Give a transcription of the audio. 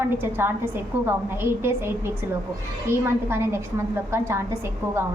పండించే ఛాన్సెస్ ఎక్కువగా ఉన్నాయి. 8 డేస్ 8 వీక్స్ లోపు, ఈ మంత్ కానీ నెక్స్ట్ మంత్ లోపు కానీ ఛాన్సెస్ ఎక్కువగా.